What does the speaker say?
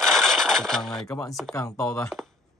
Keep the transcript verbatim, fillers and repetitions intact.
Thì càng ngày các bạn sẽ càng to ra.